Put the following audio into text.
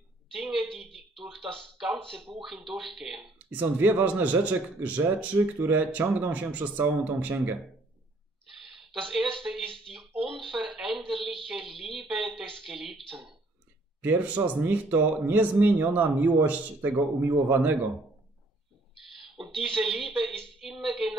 Dinge, die durch das ganze Buch hindurchgehen. I są dwie ważne rzeczy, które ciągną się przez całą tą księgę. Das erste ist die unveränderliche Liebe des Geliebten. Pierwsza z nich to niezmieniona miłość tego umiłowanego. Und diese Liebe ist immer